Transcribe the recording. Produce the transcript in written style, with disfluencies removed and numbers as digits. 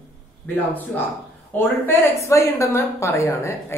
belongs to R. Ordered pair x y ഉണ്ടെന്ന് പറയാണ്.